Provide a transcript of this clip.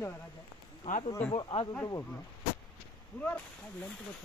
ಆತುದ್ದ.